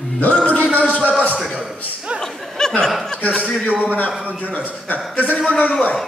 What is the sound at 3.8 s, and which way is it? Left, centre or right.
A man's voice, left.